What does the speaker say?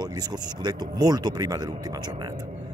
Il discorso scudetto molto prima dell'ultima giornata.